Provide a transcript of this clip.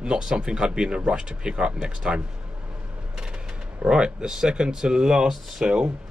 Not something I'd be in a rush to pick up next time. Right, the second to last sale.